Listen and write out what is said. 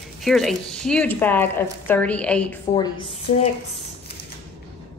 Here's a huge bag of 38.46.